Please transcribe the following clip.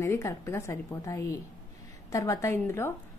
అనేది కరెక్ట్గా సరిపోతాయి. తర్వాత ఇందులో